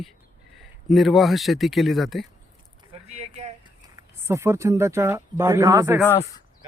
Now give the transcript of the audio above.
निर्वाह शेती केली जाते. सफरचंदाच्या बागेमध्ये. घास.